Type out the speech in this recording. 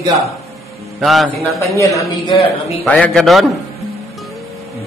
Ah, Si Nathaniel, amiga yan, amiga. Payag ka doon?